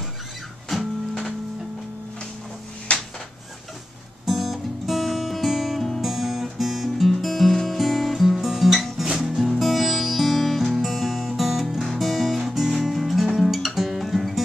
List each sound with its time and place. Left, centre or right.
2.9 s a sound: left
4.3 s music: centre
11.8 s guitar: centre
12.9 s music: centre